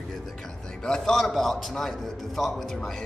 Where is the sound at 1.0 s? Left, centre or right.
Centre.